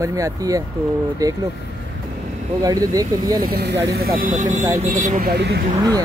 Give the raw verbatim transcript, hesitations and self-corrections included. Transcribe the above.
समझ में आती है तो देख लो। वो गाड़ी तो देख तो लिया, लेकिन उस गाड़ी में काफ़ी मसले मसाइल थे, तो वो गाड़ी भी जिमनी है।